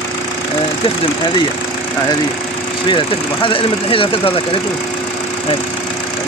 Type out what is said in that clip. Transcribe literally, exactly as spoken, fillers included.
آه تخدم هذه آه هذه صغيرة تخدم هذا اللي تنحي الخيط هذاك. هاي.